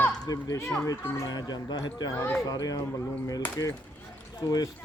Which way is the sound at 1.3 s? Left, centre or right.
Left.